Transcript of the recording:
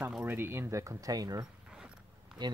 Some already in the container. In.